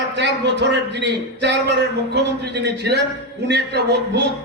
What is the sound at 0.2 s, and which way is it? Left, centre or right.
A man's voice, right.